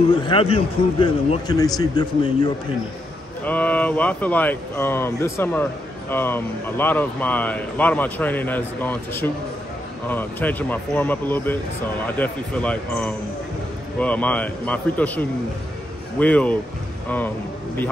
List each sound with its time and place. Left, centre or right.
0.3 s a man's voice: left
3.4 s a man's voice: centre